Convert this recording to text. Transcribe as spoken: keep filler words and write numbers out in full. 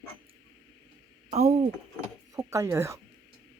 아우, 속 갈려요.